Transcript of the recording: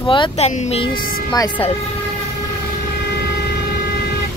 Worth and me myself.